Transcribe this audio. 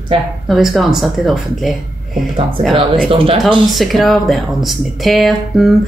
Når vi skal ansette i det offentlige. Ja, det er Kompetansekravet står sterkt. Kompetansekrav, det er ansienniteten.